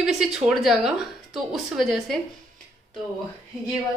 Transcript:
वैसे छोड़ जाएगा, तो उस वजह से तो ये वाला।